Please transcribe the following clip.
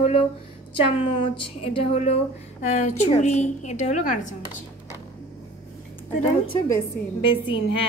হলো চামচ, এটা হলো ছুরি, এটা হলো কাঁটা চামচ। এটা হচ্ছে বেসিন। বেসিন, হ্যাঁ।